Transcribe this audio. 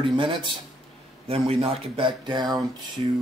Minutes. Then we knock it back down to